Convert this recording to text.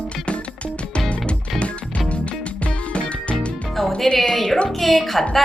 오늘은 이렇게 간단한